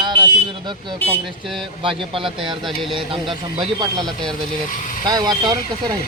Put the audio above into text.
असे विरोधक काँग्रेसचे भाजपाला तयार झालेले आहेत, आमदार संभाजी पाटलाला तयार झालेले आहेत. काय वातावरण कसं राहील?